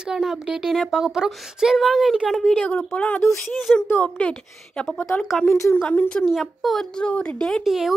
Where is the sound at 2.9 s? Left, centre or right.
Left.